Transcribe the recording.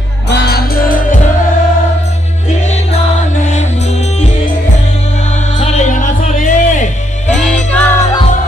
Maqngeur-eu tiqnan nae muiq tir. Sar le yawqnan sar le.